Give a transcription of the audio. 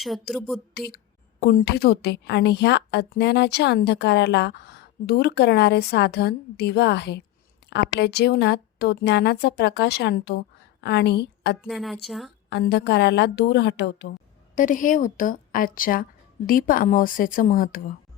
शत्रुबुद्धी कुंठित होते आणि ह्या अज्ञानाच्या अंधकाराला दूर करणारे साधन दिवा आहे. आपल्या जीवनात तो ज्ञानाचा प्रकाश आणतो आणि अज्ञानाच्या अंधकाराला दूर हटवतो. तर हे होतं आजच्या दीप अमावस्येचं महत्त्व.